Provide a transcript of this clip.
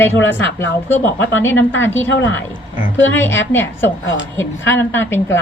ในโทรศัพท์เราเพื่อบอกว่าตอนนี้น้ำตาลที่เท่าไหร่ เพื่อให้แอปเนี่ยส่งเห็นค่าน้ำตาลเป็นกราฟ